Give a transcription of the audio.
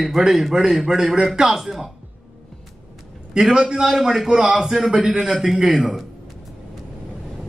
ഇവിടെ ഇവിടെ ഇവിടെ ഇവിടെയൊക്കെ RCM. 24 മണിക്കൂർ RCM പറ്റിയിട്ട് തന്നെ തിങ്ക് ചെയ്യുന്നത്.